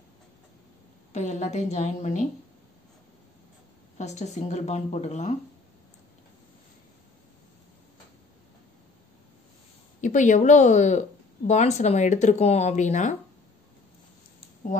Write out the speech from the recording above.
இப்போ எல்லாத்தையும் ஜாயின் பண்ணி first single bond போட்டுக்கலாம். இப்போ எவ்வளோ பாண்ட்ஸ் நம்ம எடுத்திருக்கோம் அப்படின்னா.